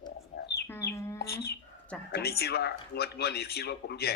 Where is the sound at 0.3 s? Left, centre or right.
Left.